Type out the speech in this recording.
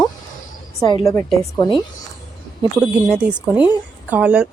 సైడ్లో పెట్టేసుకొని ఇప్పుడు గిన్నె తీసుకొని కాళ్ళ.